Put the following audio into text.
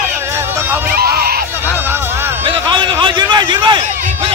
ไม่ต้องเขาไม่ต้องเขายืนไว้ยืนไว้ไม่